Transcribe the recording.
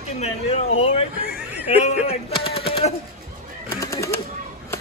In that little hole right there. And I was like,